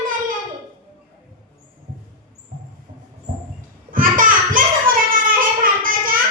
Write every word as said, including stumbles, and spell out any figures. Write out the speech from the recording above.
आहे. आता आपल्या समोर येणार आहे भारताच्या.